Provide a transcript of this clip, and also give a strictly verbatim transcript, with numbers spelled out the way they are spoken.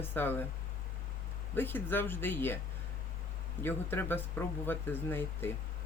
Писали. Вихід завжди є. Його треба спробувати знайти.